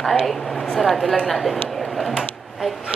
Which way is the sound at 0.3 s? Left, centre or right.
Centre.